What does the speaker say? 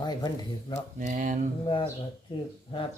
ให้เพิ่นถืกเนาะ แม่น เมื่อก็ถืก 5